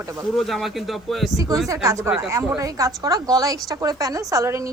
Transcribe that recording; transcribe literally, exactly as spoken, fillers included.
পুরো জামা কিন্তু আপু সিকোয়েন্সের কাজ করা, এমব্রয়ডারি কাজ করা, গলা এক্সট্রা করে প্যানেল, সালোয়ারের।